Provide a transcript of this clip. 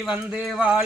வந்து வாழ்.